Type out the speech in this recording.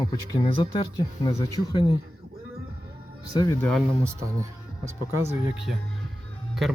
Кнопочки не затерті, не зачухані. Все в ідеальному стані. Ось показую, як є. Кермо.